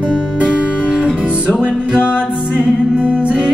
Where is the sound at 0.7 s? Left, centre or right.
Right.